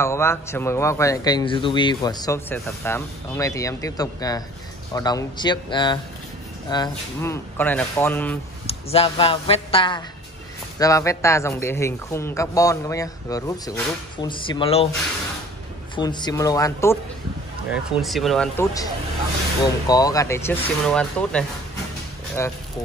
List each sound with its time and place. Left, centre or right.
0.0 s a man's voice: centre
8.6 s a man's voice: centre
16.0 s a man's voice: centre
19.9 s a man's voice: centre